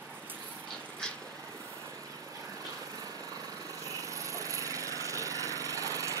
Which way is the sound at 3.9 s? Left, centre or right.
Right.